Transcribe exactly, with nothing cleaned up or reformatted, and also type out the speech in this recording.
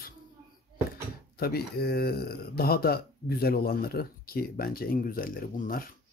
Tabii e, daha da güzel olanları ki bence en güzelleri bunlar.